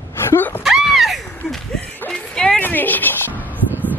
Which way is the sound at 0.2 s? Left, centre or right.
Left.